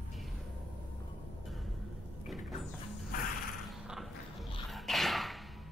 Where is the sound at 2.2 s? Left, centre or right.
Centre.